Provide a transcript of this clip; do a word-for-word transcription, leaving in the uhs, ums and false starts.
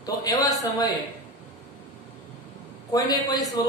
તો એવા સમયે કોઈને કોઈ સ્વરૂપ.